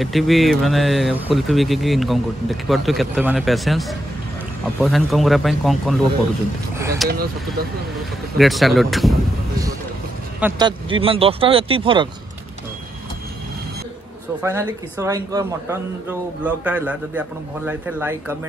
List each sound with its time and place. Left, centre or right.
0.0 s speech: centre
8.4 s speech: centre
10.4 s speech: centre
14.4 s speech: centre